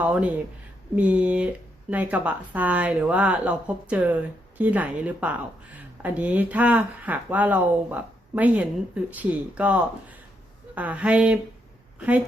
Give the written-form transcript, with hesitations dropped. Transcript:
นี่มีในกระบะทรายหรือว่าเราพบเจอที่ไหนหรือเปล่า อันนี้ถ้าหากว่าเราแบบไม่เห็นอึฉี่ก็ ให้